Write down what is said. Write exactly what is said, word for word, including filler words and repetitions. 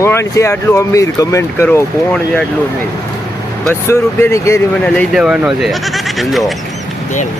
કોણ છે આટલું અમીર? કમેન્ટ કરો, કોણ છે આટલું અમીર? બસો રૂપિયાની કેરી મને લઈ દેવાનો છે. લો. બે.